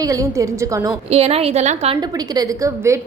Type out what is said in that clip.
தெரிஞ்சுக்கணும். ஏன்னா இதெல்லாம் கண்டுபிடிக்கிறதுக்கு.